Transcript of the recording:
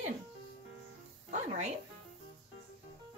In. Fun, right?